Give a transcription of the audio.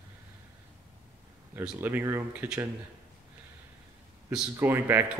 There's a living room, kitchen. This is going back